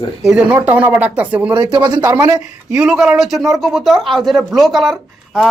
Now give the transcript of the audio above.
এই যে নটটা হন আবার ডাকতেছে বন্ধুরা, দেখতে পাচ্ছেন। তার মানে ইয়েলো কালার হচ্ছে নর কবুতর, আর যেটা ব্লু কালার।